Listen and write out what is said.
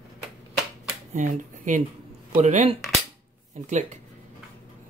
And again, put it in and click.